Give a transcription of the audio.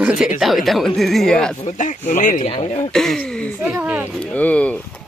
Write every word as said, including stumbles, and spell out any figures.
এটা ওইটার মধ্যে দিয়ে আছে। ও।